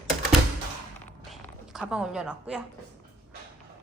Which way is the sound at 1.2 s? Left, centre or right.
Centre.